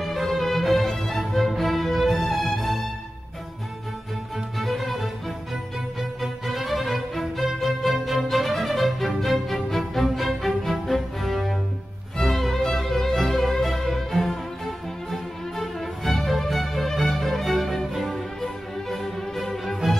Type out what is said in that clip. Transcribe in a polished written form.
(no speech)